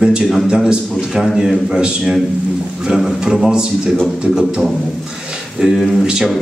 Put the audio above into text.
Będzie nam dane spotkanie właśnie w ramach promocji tego tomu. Chciałbym